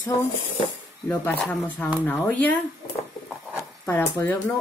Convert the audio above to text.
Lo pasamos a una olla para poderlo